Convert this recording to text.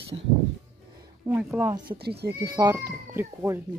Ой, клас, смотрите, який фартух прикольний.